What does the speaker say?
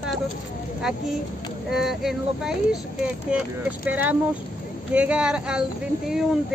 Aquí en lo país, que esperamos llegar al 21.